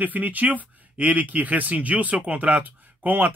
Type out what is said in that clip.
Definitivo, ele que rescindiu seu contrato com o